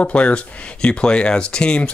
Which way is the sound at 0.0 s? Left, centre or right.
Left.